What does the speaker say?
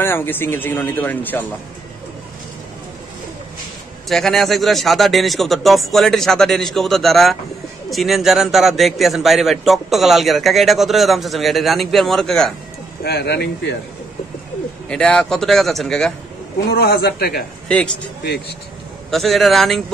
আমাকে single single নিতে পারেন ইনশাআল্লাহ। এখানে আছে একজোড়া সাদা ডেনিশ কবুতর, টপ কোয়ালিটির সাদা ডেনিশ কবুতর। যারা চিনেন জানেন তারা দেখতে আছেন বাইরে বাইরে টকটকা লাল গেরা। কাকা এটা কত টাকা দাম চাচ্ছেন? এটা রানিং পেয়ার মরক কাকা? হ্যাঁ, রানিং পেয়ার। এটা কত টাকা চাচ্ছেন কাকা? 15,000 টাকা। ফিক্সড? ফিক্সড। দর্শক এটা রানিং।